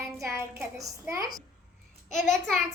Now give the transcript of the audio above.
Bence arkadaşlar. Evet.